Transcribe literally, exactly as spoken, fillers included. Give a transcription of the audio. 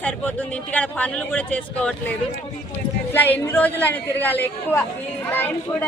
సరిపోతుంది. ఇంటికాడ పనులు కూడా చేసుకోవట్లేదు. ఇట్లా ఎన్ని రోజులు అయినా తిరగాలి. ఎక్కువ ఈ లైన్ కూడా.